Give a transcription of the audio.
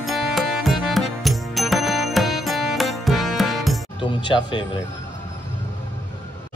तुमच्या फेवरेट.